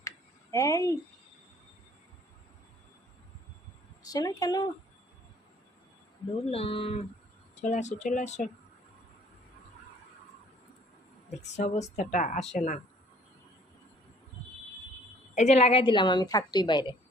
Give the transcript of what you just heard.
এই আসে না কেন? লুনা চলে আসো, চলে আসো। দেখছো অবস্থাটা, আসে না। এই যে লাগাই দিলাম আমি, থাক তুই বাইরে।